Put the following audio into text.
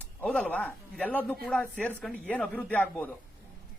ಹೌದಲ್ವಾ? ಇದೆಲ್ಲದನ್ನು ಕೂಡ ಸೇರಿಸ್ಕೊಂಡು ಏನ್ ಅಭಿವೃದ್ಧಿ ಆಗ್ಬೋದು?